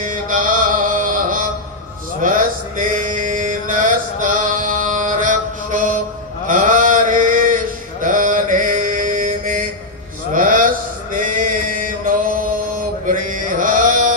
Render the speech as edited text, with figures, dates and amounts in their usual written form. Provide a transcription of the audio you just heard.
Svasti नस्तारक्षो Arishtanemi Svasti no बृहस्पतिर्दधातु।